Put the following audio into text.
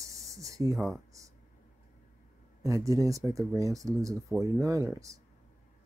Seahawks. And I didn't expect the Rams to lose to the 49ers.